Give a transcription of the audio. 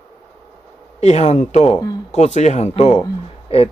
違反と、交通違反と、